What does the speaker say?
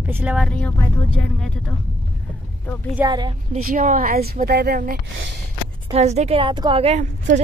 पिछले बार नहीं हो पाए थे, उज्जैन गए थे तो भी जा रहे हैं। ऋषि आज बताए थे हमने, थर्सडे के रात को आ गए, सोचे।